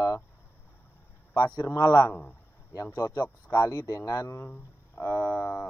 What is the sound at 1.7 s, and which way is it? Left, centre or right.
Speech, left.